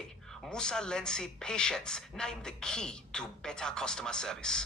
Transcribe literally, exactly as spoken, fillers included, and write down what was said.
Musa learn say patience na im the key to better customer service.